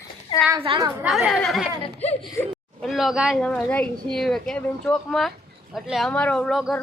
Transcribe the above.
Hello guys, અમે જઈએ છીએ કેબિન ચોકમાં, એટલે અમારો વ્લોગર.